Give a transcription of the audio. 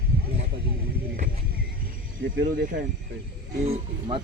માતાજીનું મંદિર. જે પેલું દેખાય ને એ.